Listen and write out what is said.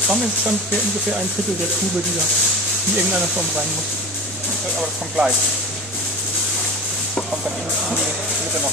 Gramm insgesamt wäre ungefähr ein Drittel der Tube, die da in irgendeiner Form rein muss. Aber das kommt gleich. Das kommt dann in die Mitte noch.